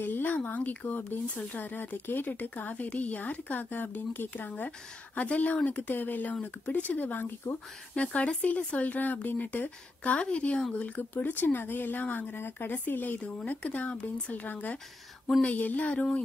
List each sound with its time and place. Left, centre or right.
0.0 s speech: left
7.9 s speech: left
11.1 s speech: left
12.0 s speech: left
12.4 s speech: left